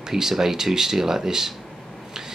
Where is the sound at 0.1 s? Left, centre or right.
Centre.